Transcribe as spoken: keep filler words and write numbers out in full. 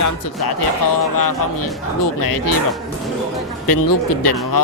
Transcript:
ยายามศึกษาเทปเขาครับว่าเขามีลูกไหนที่แบบ เป็นลูกจุดเด่นของเขา.